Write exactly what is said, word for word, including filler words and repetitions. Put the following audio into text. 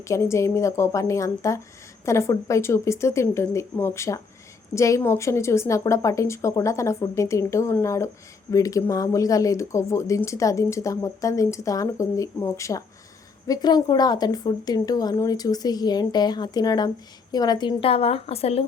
అని జై మీద కోపాన్ని అంతా తన ఫుడ్పై చూపిస్తూ తింటుంది మోక్ష. జై మోక్షని చూసినా కూడా పట్టించుకోకుండా తన ఫుడ్ని తింటూ ఉన్నాడు. వీడికి మామూలుగా లేదు కొవ్వు, దించుతా దించుతా మొత్తం దించుతా అనుకుంది మోక్ష. విక్రమ్ కూడా అతని ఫుడ్ తింటూ అనుని చూసి, ఏంటే ఆ తినడం, ఇవాళ తింటావా అసలు?